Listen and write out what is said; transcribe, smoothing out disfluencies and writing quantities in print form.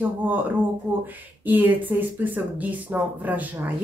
Цього року, і цей список дійсно вражає.